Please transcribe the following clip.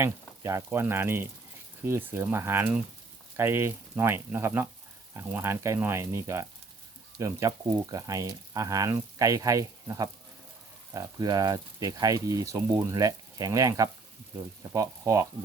งจากก้อนหนานี่คือเสริมอาหารไก่น้อยนะครับเนาะหัวอาหารไก่น้อยนี่ก็ เริ่มจับคู่กับให้อาหารไก่ไข่นะครับ เพื่อเด็กไข่ที่สมบูรณ์และแข็งแรงครับ โดยเฉพาะคอก